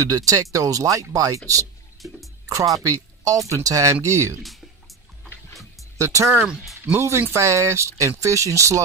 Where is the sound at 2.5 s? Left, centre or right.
Right.